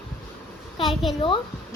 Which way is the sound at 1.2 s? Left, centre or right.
Centre.